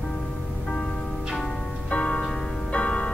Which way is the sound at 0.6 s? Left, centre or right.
Centre.